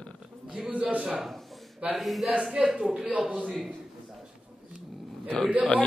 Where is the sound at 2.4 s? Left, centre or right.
Centre.